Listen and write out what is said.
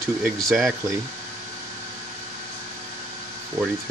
To exactly 43.